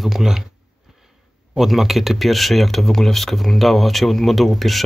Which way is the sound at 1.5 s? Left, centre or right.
Centre.